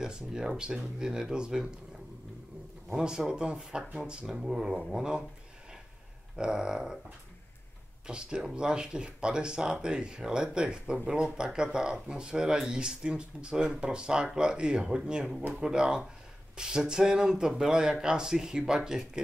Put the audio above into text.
Jasný, že já už se nikdy nedozvím. Ono se o tom fakt moc nemluvilo. Ono prostě obzvlášť v těch 50. letech to bylo tak a ta atmosféra jistým způsobem prosákla i hodně hluboko dál. Přece jenom to byla jakási chyba těch,